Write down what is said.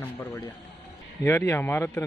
Number बढ़िया। यार ये हमारा।